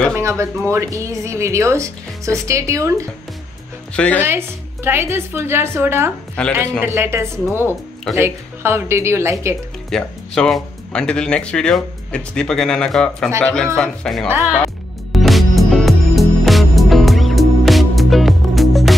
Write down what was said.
Coming up with more easy videos, so stay tuned. So you guys try this Fuljar soda and let us know. Okay. Like, how did you like it? Yeah. So until the next video, it's Deepak and Anaka from Travel and Fun signing off. Bye. Bye.